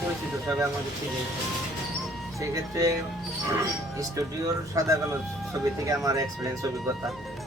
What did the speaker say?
পরিচিত, সবাই আমাকে চিনে। সেক্ষেত্রে স্টুডিওর সাদা কালো ছবি থেকে আমার এক্সপিরিয়েন্স, অভিজ্ঞতা।